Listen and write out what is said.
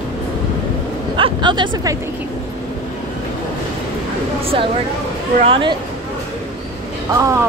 Oh, that's okay, thank you. So we're on it. Oh,